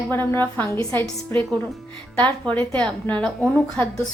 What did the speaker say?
একবার আপনারা fungicide spray করুন, তারপরেতে আপনারা অনুখাদ্য।